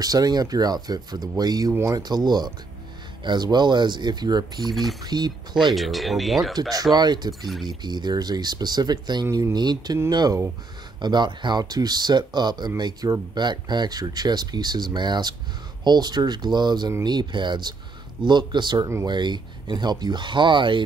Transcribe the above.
Setting up your outfit for the way you want it to look, as well as if you're a PvP player or want to try to PvP, there's a specific thing you need to know about how to set up and make your backpacks, your chest pieces, mask, holsters, gloves, and knee pads look a certain way and help you hide.